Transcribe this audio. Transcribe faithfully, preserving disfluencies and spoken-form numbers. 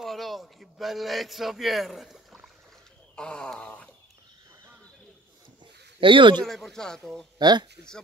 No, no, che bellezza, Pier! Ah! E io non l'hai portato? Eh? Il